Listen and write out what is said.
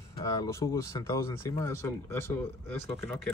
Los jugos sentados encima, eso es lo que no queremos.